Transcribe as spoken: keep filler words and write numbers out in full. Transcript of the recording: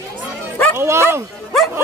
Oh wow!